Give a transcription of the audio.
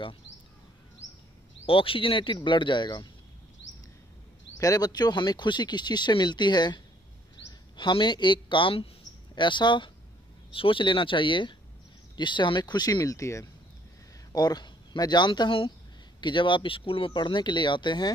Oxygenated blood जाएगा। प्यारे बच्चों, हमें खुशी किस चीज़ से मिलती है? हमें एक काम ऐसा सोच लेना चाहिए जिससे हमें खुशी मिलती है। और मैं जानता हूँ कि जब आप स्कूल में पढ़ने के लिए आते हैं।